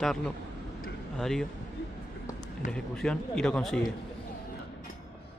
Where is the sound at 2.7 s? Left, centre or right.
Centre.